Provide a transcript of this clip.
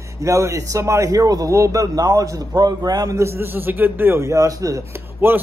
You know, it's somebody here with a little bit of knowledge of the program, and this is a good deal. Yeah, what is